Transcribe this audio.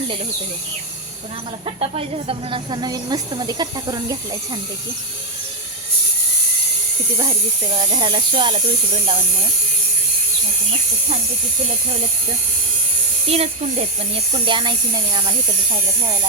आणलेलं होतं हे, पण आम्हाला कट्टा पाहिजे होता म्हणून असा नवीन मस्त मध्ये कट्टा करून घेतलाय छानपैकी. किती भारी दिसतंय बघा, घराला शो आला तुळशी वृंदावनमुळं. अशी मस्त छानपैकी फुलं ठेवल्यात तिथं. तीनच कुंडे आहेत, पण एक कुंडी आणायची नवीन आम्हाला इथं साईडला ठेवायला.